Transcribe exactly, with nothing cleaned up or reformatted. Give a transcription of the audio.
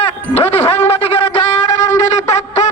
যদি সাংবাদিকেরা যান এবং যদি তথ্য।